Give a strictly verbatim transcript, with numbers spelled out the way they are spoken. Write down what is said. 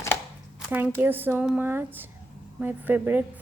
Thank you so much, my favorite.